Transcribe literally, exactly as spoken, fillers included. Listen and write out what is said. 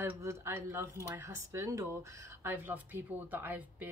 I would, I love my husband, or I've loved people that I've been.